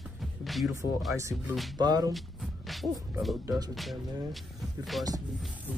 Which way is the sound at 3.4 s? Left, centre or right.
Right.